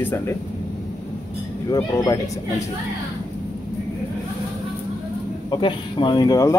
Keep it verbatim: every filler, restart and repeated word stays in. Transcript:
అండి. ఇవి కూడా ప్రోబయోటిక్స్ మంచిది. ఓకే, మనం ఇంకా వెళ్దాం.